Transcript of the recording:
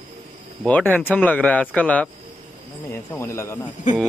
बहुत हैंडसम लग रहा है आजकल आप। मैं हैंडसम होने लगा ना।